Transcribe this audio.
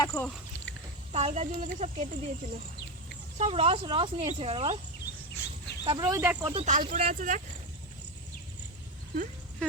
দেখো তাল গাছগুলোকে সব কেটে দিয়েছিল, সব রস রস নিয়েছে ওরা বল। তারপরে ওই দেখ কত তাল পড়ে আছে দেখ।